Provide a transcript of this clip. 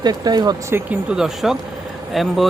প্রত্যেকটাই হচ্ছে কিন্তু দর্শক এমবো।